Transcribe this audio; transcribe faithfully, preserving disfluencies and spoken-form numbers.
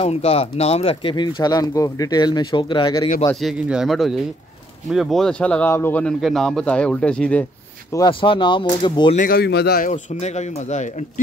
उनका नाम रख के फिर इंशाल्लाह उनको डिटेल में शौक कराया करेंगे, बासिया की इंजॉयमेंट हो जाएगी। मुझे बहुत अच्छा लगा आप लोगों ने उनके नाम बताए उल्टे सीधे, तो ऐसा नाम हो कि बोलने का भी मज़ा आए और सुनने का भी मज़ा आए।